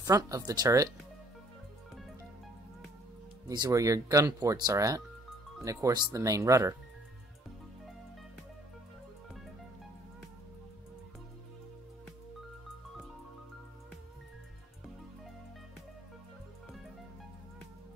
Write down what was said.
Front of the turret. These are where your gun ports are at, and of course the main rudder.